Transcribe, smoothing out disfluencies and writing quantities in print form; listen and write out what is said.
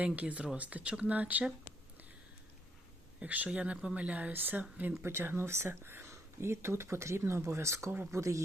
Маленький зростичок, наче, якщо я не помиляюся, він потягнувся. І тут потрібно обов'язково буде.